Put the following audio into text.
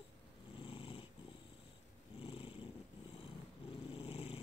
(no speech)